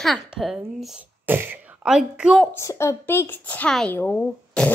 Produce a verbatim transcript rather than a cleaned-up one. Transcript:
Happens. I got a big tail.